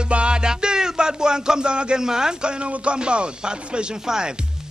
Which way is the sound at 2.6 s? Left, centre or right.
Right.